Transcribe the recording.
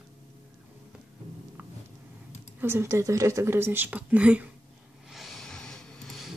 Já jsem v této hře tak hrozně špatný.